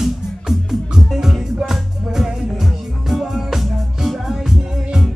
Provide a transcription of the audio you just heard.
Make it work when you are not trying.